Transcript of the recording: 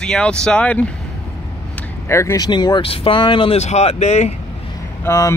The outside, air conditioning works fine on this hot day.